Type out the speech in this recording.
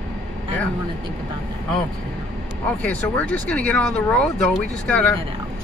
I don't want to think about that. Okay. Okay, so we're just going to get on the road, though. We just got to head out.